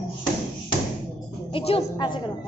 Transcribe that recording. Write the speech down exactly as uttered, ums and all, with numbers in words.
इज्जू ऐसे करो।